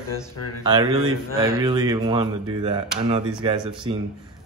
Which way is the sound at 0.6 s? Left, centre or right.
Centre.